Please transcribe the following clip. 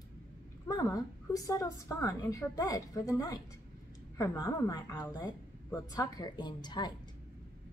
Mamma, who settles Fawn in her bed for the night? Her mamma, my owlet, will tuck her in tight.